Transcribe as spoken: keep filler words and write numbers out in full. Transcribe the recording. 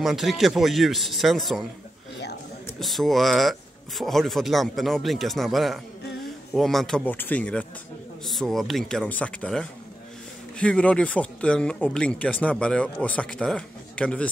Om man trycker på ljussensorn så eh, har du fått lamporna att blinka snabbare. Och om man tar bort fingret så blinkar de saktare. Hur har du fått den att blinka snabbare och saktare? Kan du visa?